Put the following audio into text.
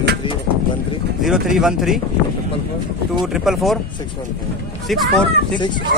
0313 0313 2444 614 646।